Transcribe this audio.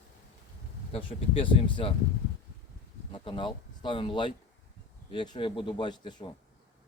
Так що підписуємося на канал, ставимо лайк. І якщо я буду бачити, що